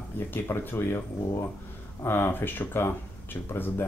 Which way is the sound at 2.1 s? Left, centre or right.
Left.